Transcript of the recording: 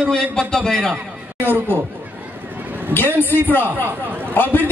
एकबद्ध भएर ज्ञान सिप र अभिवृद्धि।